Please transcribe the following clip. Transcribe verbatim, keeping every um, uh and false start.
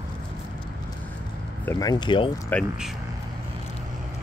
The manky old bench.